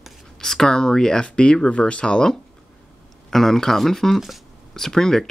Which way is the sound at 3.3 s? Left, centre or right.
Centre.